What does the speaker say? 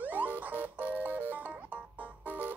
(no speech)